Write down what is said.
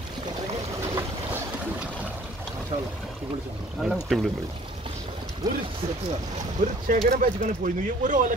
അടിപൊളി. ഒരു ശേഖരം വെച്ചിട്ടാണ് പോയി. ഒരു ഓല.